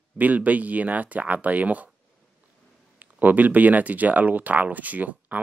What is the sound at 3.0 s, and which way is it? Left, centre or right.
Speech, right.